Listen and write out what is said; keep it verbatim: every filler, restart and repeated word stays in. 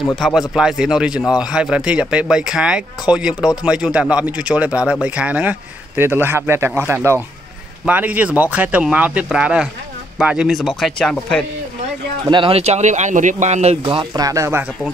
ជាមួយ power supply Zen original ហើយ warranty រយៈពេលបីខែខូចយើងបដូរថ្មីជូនតែម្ដងអត់មានជួសជុលទេ brother បីខែហ្នឹងណាត្រៀមទៅលើ hardware ទាំងអស់តែម្ដងបាទនេះគឺជាសបក case ទៅមកទៀត brother បាទយើងមានសបក case ច្រើនប្រភេទបើអ្នកនរចង់រៀបអាចមករៀបបាននៅ God brother បាទកំពុង។